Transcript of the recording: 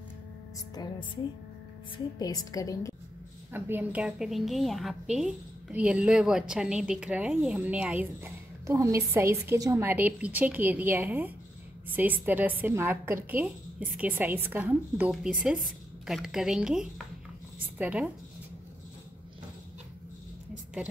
इस तरह से इसे पेस्ट करेंगे। अभी हम क्या करेंगे, यहाँ पे येलो है वो अच्छा नहीं दिख रहा है, ये हमने आईज, तो हम इस साइज़ के जो हमारे पीछे के एरिया है इसे इस तरह से मार्क करके इसके साइज़ का हम दो पीसेस कट करेंगे इस तरह, इस तरह।